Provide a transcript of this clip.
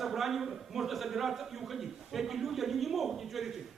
Собрание можно собираться и уходить. Эти люди, они не могут ничего решить.